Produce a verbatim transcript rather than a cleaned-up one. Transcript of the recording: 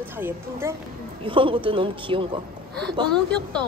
다 예쁜데? 이런 것도 너무 귀여운 것 같고. 너무 귀엽다.